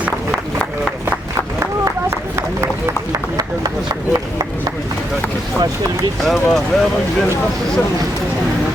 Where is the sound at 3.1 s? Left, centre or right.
Right.